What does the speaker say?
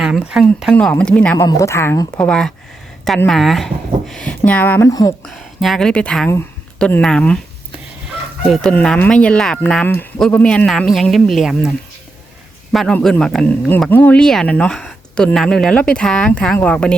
ามข้างนอกมันจะมีหนามอ้อมบ่ถาง เพราะว่า กันหมา ย่าว่ามันหกย่าก็เลยไปถางต้นหนาม ต้นหนามไมยราบหนามโอ้ยบ่แม่นหนามอีหยังแหลมๆนั่น บ้านอ้อมเอิ้นบักอันบักโง่เลี่ยนั่นเนาะต้นหนามแหลมๆเราไปถางถางออกบัดนี้